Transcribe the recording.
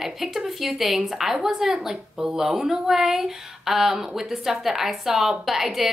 I picked up a few things. I wasn't like blown away with the stuff that I saw, but I did.